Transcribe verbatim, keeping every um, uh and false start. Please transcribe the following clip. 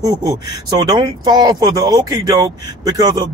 So don't fall for the okey doke because of